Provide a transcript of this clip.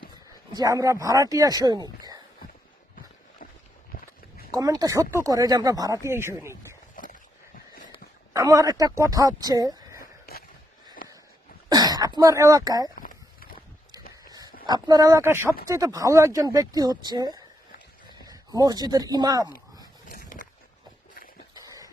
যে আমরা ভাড়াটিয়া সৈনিক। কমেন্টটা সত্য করে যে আমরা ভাড়াটিয়াই সৈনিক। আমার একটা কথা হচ্ছে, আপনার এলাকায় সবচেয়ে ভালো একজন ব্যক্তি হচ্ছে মসজিদের ইমাম।